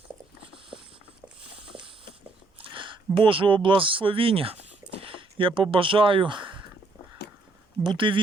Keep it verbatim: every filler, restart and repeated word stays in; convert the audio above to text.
Божого благословіння. Я побажаю бути.